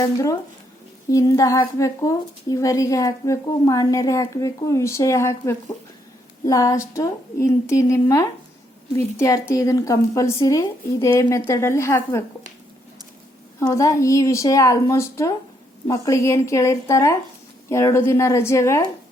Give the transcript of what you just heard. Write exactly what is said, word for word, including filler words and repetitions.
ಅಂದರು ಇಂದ ಹಾಕಬೇಕು, ಇವರಿಗೆ ಹಾಕಬೇಕು, ಮಾನ್ಯರೇ ಹಾಕಬೇಕು, ವಿಷಯ ಹಾಕಬೇಕು. ಲಾಸ್ಟು ಇಂತಿ ನಿಮ್ಮ ವಿದ್ಯಾರ್ಥಿ. ಇದನ್ನು ಕಂಪಲ್ಸರಿ ಇದೇ ಮೆಥಡಲ್ಲಿ ಹಾಕಬೇಕು, ಹೌದಾ? ಈ ವಿಷಯ ಆಲ್ಮೋಸ್ಟ್ ಮಕ್ಕಳಿಗೆ ಏನು ಕೇಳಿರ್ತಾರ? ಎರಡು ದಿನ ರಜೆಗಳ.